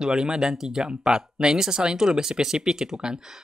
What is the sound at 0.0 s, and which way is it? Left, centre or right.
Speech, centre.